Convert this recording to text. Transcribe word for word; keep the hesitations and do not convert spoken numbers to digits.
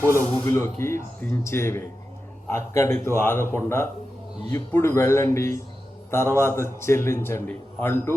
అప్పుల ఊబిలోకి దించేవే. అక్కడితో ఆగకుండా ఇప్పుడు వెళ్ళండి, తర్వాత చెల్లించండి అంటూ.